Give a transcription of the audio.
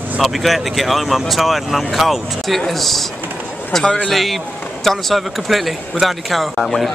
I'll be glad to get home. I'm tired and I'm cold. It has totally done us over completely with Andy Carroll. And when he